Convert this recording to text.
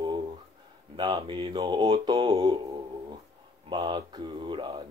波の音を枕。